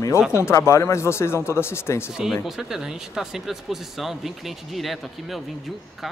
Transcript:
Ou com o trabalho, mas vocês dão toda a assistência também. Sim, com certeza. A gente está sempre à disposição, vem cliente direto aqui, meu, vem de um carro.